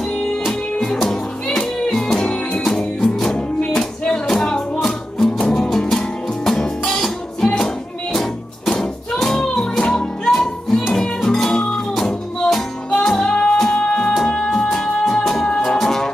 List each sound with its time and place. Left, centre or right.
0.5 s music: centre
12.9 s music: centre
14.5 s music: centre